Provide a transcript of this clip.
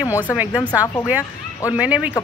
मौसम एकदम साफ़ हो गया और मैंने भी।